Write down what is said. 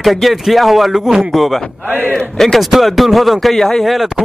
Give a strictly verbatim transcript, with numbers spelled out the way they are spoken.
Geedkii ah waa lagu hungooba, inkastuu adduun hodon ka yahay heeladku.